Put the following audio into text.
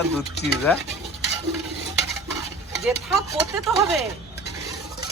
দুধ চিজ, হ্যাঁ। যে থাক, করতে তো হবে।